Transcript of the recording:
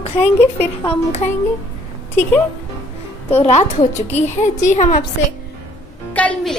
खाएंगे, फिर हम खाएंगे, ठीक है। तो रात हो चुकी है जी, हम आपसे कल मिलेंगे।